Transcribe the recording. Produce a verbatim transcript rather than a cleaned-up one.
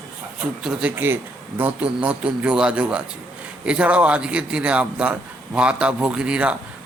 সূত্র থেকে নতুন নতুন যোগাযোগ আছে। এছাড়াও আজকের দিনে আপনার ভ্রাতা ভগিনীরা।